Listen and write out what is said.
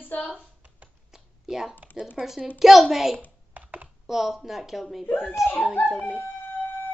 Stuff? Yeah, they're the person who killed me! Well, not killed me because no one killed me.